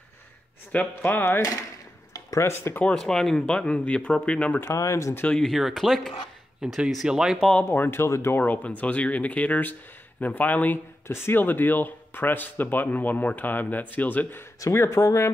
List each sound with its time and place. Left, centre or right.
0.7 s speech: centre
2.1 s speech: left
2.8 s speech: centre
4.6 s speech: left
5.3 s speech: centre
7.7 s speech: left
8.4 s speech: left
14.6 s speech: left